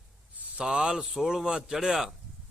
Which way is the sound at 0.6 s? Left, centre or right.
Centre.